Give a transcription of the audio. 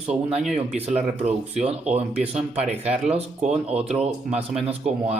O un año yo empiezo la reproducción o empiezo a emparejarlos con otro más o menos como